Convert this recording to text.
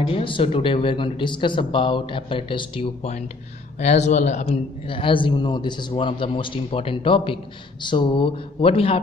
Dear, so today we are going to discuss about apparatus dewpoint as well. I mean, as you know, this is one of the most important topic. So what we have